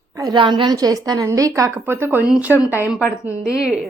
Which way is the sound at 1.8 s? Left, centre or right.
Right.